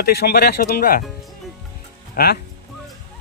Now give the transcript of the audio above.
প্রত্যেক সোমবারে আসো তোমরা? হ্যাঁ।